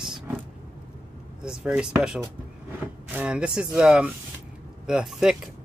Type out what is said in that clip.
This is very special. And this is the thick